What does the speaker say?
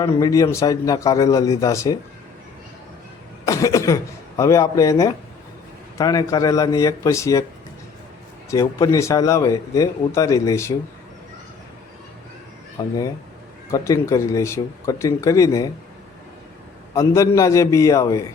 Medium સાઇઝના કારેલા લીધા છે. હવે આપણે એને ત્રણેય કારેલાની એક પછી એક જે ઉપરની સાલ આવે તે ઉતારી લઈશું અને કટિંગ કરી લઈશું. કટિંગ કરીને અંદરના જે બી આવે.